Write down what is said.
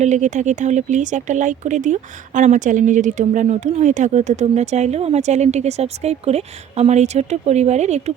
লেগে থাকে তাহলে প্লিজ একটা লাইক করে দিও। আর আমার চ্যানেলে যদি তোমরা নতুন হয়ে থাকো তো তোমরা চাইলেও আমার চ্যানেলটিকে সাবস্ক্রাইব করে আমার এই ছোট্ট পরিবারের একটু।